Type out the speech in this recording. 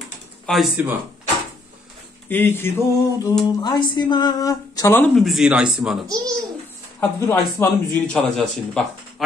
Aysima. İyi ki doğdun Aysima. Çalalım mı müziğini Aysima'nın? Evet. Hadi dur, Aysima'nın müziğini çalacağız şimdi bak.